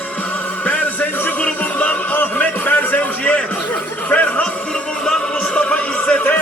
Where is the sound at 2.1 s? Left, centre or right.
Left.